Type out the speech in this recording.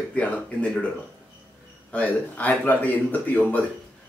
വ്യക്തിയാണ് ഇന്ന് എന്റെ കൂടെ ഉള്ളത്. അതായത് 1989-ൽ.